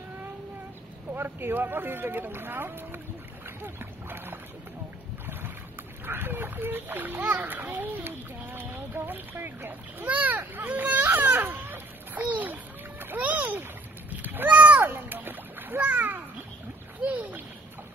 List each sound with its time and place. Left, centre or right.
1.1 s speech: right
3.4 s boat: right
6.0 s a child's voice: right
11.5 s splash: right
14.1 s a sound: right
14.9 s splash: right
17.0 s a sound: right